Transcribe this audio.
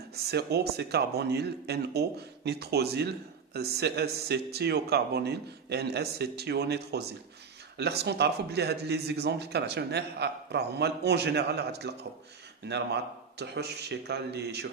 CO c'est carbonyle، NO nitrosyle، CS c'est thiocarbonyle، NS c'est thionitrosyle. اللي خصكم تعرفوا بلي هاد les exemples اللي كنعطيو هنا راه هما en général اللي غادي تلقاو، يعني راه ما تطيحوش في شي cas اللي شي.